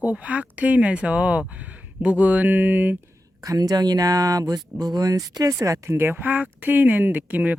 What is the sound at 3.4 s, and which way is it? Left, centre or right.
Speech, right.